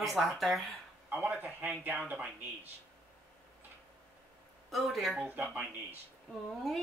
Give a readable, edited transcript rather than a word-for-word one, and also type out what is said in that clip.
Was lap there. I want it to hang down to my knees. Oh dear. Moved up my knees.